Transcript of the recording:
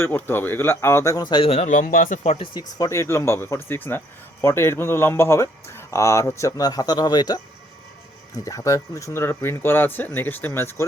পড়তে হবে। এগুলো আলাদা কোনো সাইজ হয় না। লম্বা আছে 46, 48 লম্বা হবে, 46 না, 48 পর্যন্ত লম্বা হবে। আর হচ্ছে আপনার হাতাটা হবে এটা, এই যে হাতায় খুব সুন্দর একটা প্রিন্ট করা আছে, নেকের সাথে ম্যাচ করে।